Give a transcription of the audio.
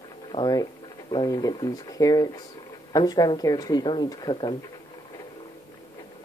Alright, let me get these carrots. I'm just grabbing carrots because you don't need to cook them.